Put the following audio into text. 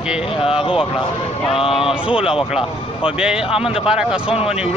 کې هغه وکړه، سوله وکړه او بیا امن دپاره کسان ونیول.